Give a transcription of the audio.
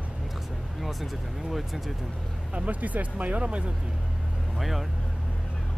Muito recente. 1980, 1880. Ah, mas disseste maior ou mais antigo? O maior.